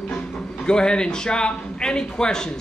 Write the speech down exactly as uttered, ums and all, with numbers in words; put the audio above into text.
Go ahead and shop. Any questions?